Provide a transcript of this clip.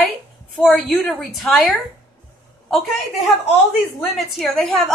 For you to retire. Okay, they have all these limits here. They have